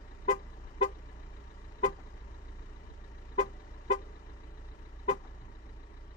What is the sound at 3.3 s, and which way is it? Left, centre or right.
Vehicle, left.